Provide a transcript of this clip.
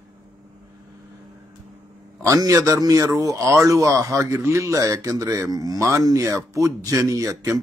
ಅನ್ಯ ಧರ್ಮೀಯರು ಆಳುವ ಹಾಗಿರಲಿಲ್ಲ. ಯಾಕೆಂದ್ರೆ ಮಾನ್ಯ ಪೂಜ್ಯನೀಯ.